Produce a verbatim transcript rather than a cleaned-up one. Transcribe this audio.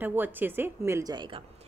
है वो अच्छे से मिल जाएगा।